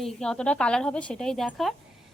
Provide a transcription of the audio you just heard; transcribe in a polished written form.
কতটা কালার হবে সেটাই দেখার।